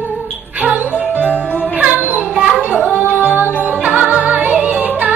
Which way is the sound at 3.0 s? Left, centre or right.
Right.